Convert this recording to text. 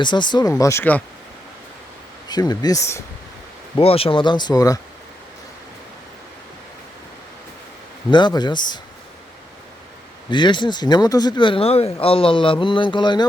Esas sorun başka. Şimdi biz bu aşamadan sonra ne yapacağız? Diyeceksiniz ki ne motosit verin abi? Allah Allah, bundan kolay ne